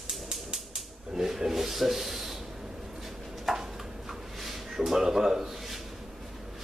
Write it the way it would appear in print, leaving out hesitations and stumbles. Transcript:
אני אמסס שומן אווז.